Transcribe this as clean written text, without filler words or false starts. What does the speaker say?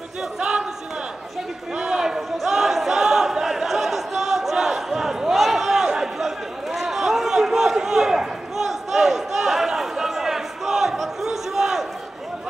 Сам начинай! Что не приливай его жестко? Сам! Что ты стал сейчас? Стой, устал, устал! Стой, подкручивай!